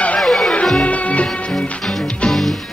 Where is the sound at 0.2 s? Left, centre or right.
Centre.